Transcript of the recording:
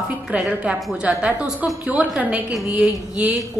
Cradle cap हो जाता है, तो उसको क्योर करने के लिए ये।